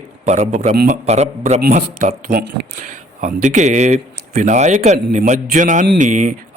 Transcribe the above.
పరబ్రహ్మతత్వం. అందుకే వినాయక నిమజ్జనాన్ని.